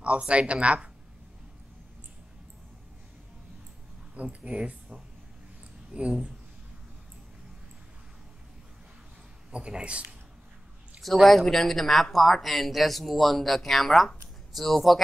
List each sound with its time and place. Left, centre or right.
0.0 s speech: right
4.1 s a sound: right
4.4 s speech: right
9.5 s speech: right
11.2 s speech: centre